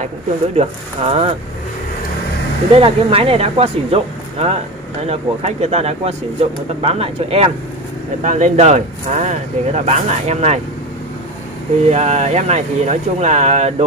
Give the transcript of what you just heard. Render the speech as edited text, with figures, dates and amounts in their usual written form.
Cũng tương đối được. Đó. Thì đây là cái máy này đã qua sử dụng. Đó, đây là của khách người ta đã qua sử dụng, người ta bán lại cho em, người ta lên đời. Đó, thì người ta bán lại em này. Thì em này thì nói chung là đồ.